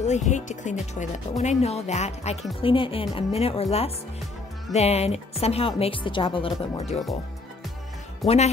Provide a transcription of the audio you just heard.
Hate to clean the toilet, but when I know that I can clean it in a minute or less, then somehow it makes the job a little bit more doable. When I